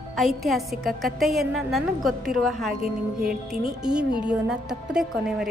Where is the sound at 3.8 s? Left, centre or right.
Centre.